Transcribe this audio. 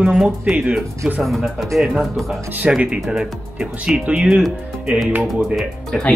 の持っている予算の中でなんとか仕上げていただいてほしいという要望でやって。